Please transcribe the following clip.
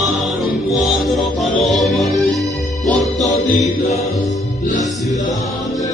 Cuatro palomas por toditas las ciudades.